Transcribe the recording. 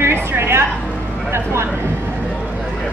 Straight out. That's one.